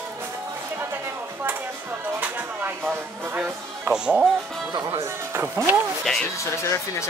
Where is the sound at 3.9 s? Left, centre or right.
Centre.